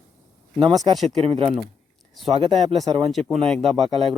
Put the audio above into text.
नमस्कार शेतकरी मित्रांनो, स्वागत आहे आपल्या सर्वांचे पुन्हा एकदा बाकाला.